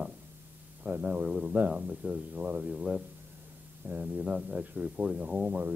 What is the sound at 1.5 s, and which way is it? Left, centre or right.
Speech, right.